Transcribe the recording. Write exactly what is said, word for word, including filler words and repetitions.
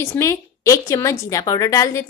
इसमें एक चम्मच जीरा पाउडर डाल देते।